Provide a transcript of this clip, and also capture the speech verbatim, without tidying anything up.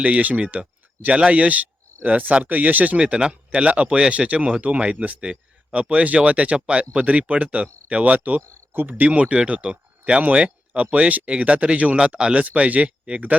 यश मिळतं. ज्याला यश अ, सारखं यशच मिळतं ना, त्याला अपयशाचे महत्त्व माहीत नसते. अपयश जेव्हा त्याच्या पा पदरी पडतं, तेव्हा तो खूप डिमोटिवेट होतो. त्यामुळे अपयश एकदा तरी जीवनात आलंच पाहिजे, एकदा.